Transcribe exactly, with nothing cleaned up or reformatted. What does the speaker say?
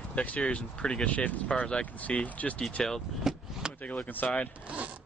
The exterior is in pretty good shape as far as I can see, just detailed. I'm gonna take a look inside.